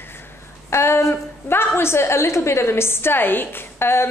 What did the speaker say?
That was a little bit of a mistake.